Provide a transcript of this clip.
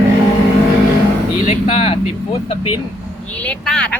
Electa 10 ฟุต Sprint Electa ทั้ง